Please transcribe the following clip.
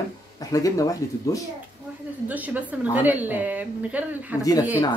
إحنا جبنا وحده الدش، وحدة الدش بس من غير الحنفيات. ودي لفينا.